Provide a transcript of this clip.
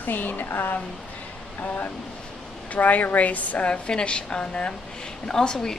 Clean dry erase finish on them. And also we